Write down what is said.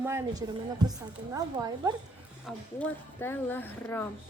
Менеджерами написати на Viber або Telegram.